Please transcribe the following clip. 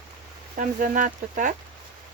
Там занадто, так?